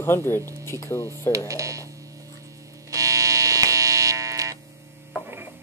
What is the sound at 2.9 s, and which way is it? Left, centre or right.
Hum, right.